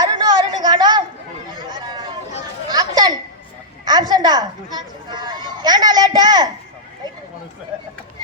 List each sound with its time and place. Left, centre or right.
0.0 s a sound: centre
1.5 s chatter: centre
2.6 s children playing: centre
3.8 s speech: centre